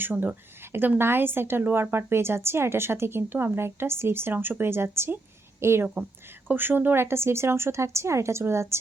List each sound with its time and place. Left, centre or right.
0.0 s a woman's voice: right
6.5 s speech: right